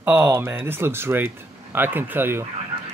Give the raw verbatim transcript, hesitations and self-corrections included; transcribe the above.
Oh man, this looks great. I can tell you.